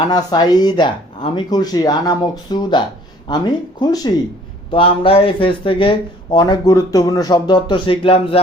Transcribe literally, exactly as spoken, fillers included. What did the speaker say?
আনা সাইদা, আমি খুশি। আনা মকসুদা, আমি খুশি। তো আমরা এই পেজ থেকে অনেক গুরুত্বপূর্ণ শব্দ অর্থ শিখলাম।